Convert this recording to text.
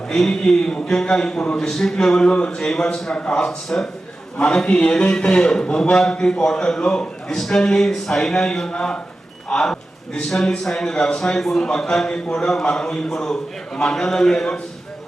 దీనికి ముఖ్యంగా ఇప్పుడు డిస్ట్రిక్ట్ లెవెల్లో చేయవలసిన టాస్క్ సార్, మనకి ఏదైతే భూభారతి పోర్టల్లో డిజిటల్లీ సైన్ అయి ఉన్న డిజిటల్లీ సైన్ వ్యవసాయ భూమి మొత్తాన్ని కూడా మనము ఇప్పుడు మండల లెవెల్.